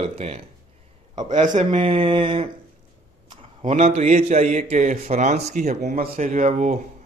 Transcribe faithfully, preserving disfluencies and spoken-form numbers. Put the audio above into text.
करते हैं। अब ऐसे में होना तो ये चाहिए कि फ़्रांस की हुकूमत से जो है वो।